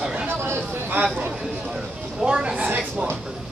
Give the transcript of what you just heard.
5 more. 4.5. 6 more.